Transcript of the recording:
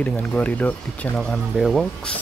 Dengan gue Rido di channel Anbewoks.